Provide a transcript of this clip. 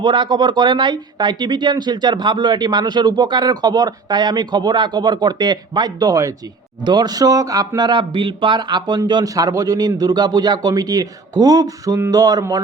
খবরাখবর করে নাই, তাই TV10 Silchar ভাবলো এটি মানুষের উপকারের খবর, তাই আমি খবরাখবর করতে বাধ্য হয়েছি। দর্শক, আপনারা বিলপার আপনজন সার্বজনীন দুর্গাপূজা কমিটির খুব সুন্দর।